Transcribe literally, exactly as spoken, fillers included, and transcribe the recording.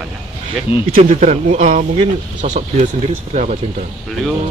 Hmm. Izin Jenderal, uh, mungkin sosok beliau sendiri seperti apa, Jenderal? Beliau.